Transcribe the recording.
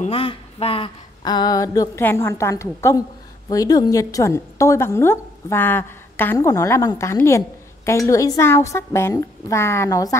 Nga và được rèn hoàn toàn thủ công với đường nhiệt chuẩn, tôi bằng nước và cán của nó là bằng cán liền. Cái lưỡi dao sắc bén và nó dài.